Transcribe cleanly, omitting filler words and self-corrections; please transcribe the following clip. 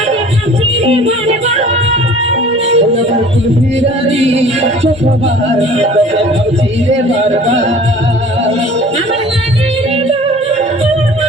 ভাবছি রে বারবার। ওই আমার কুলফি রানী চোখবার, তোকে ভাবছি রে বারবার। আমার মনের।